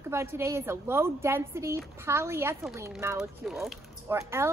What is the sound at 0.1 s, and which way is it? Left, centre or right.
Speech, centre.